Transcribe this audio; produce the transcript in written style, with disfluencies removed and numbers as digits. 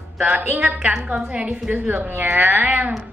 Ingat kan kalau misalnya di video sebelumnya yang